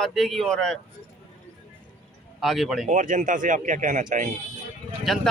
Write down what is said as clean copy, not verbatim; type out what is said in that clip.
देगी और आगे बढ़ेंगे। और जनता से आप क्या कहना चाहेंगे? जनता।